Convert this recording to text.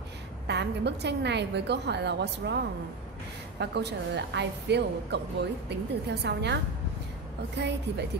8 cái bức tranh này với câu hỏi là "What's wrong?" Và câu trả lời là "I feel" cộng với tính từ theo sau nhá. Ok, thì vậy thì.